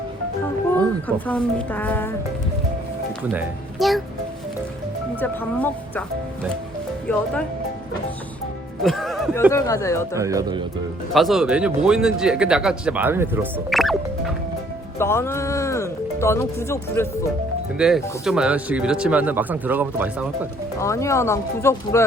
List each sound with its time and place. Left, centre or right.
1.0 s speech: centre
3.3 s speech: centre
5.2 s speech: centre
7.1 s speech: centre
8.8 s speech: centre
10.2 s speech: centre
11.1 s speech: centre
17.7 s speech: centre
20.7 s speech: centre